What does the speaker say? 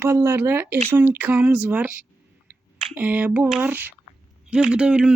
Pompalılarda S12K'mız var. Bu var. Ve bu da ölüm.